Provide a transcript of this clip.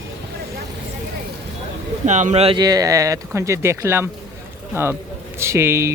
আমরা যে এতক্ষণ যে দেখলাম সেই।